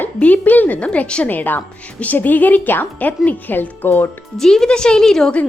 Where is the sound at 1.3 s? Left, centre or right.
Left.